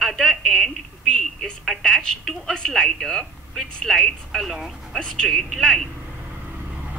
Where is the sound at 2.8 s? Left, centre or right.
Centre.